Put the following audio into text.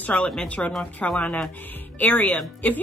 Charlotte Metro, North Carolina area. If